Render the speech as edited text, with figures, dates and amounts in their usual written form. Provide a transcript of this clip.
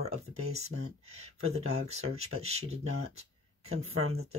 Of the basement for the dog search, but she did not confirm that the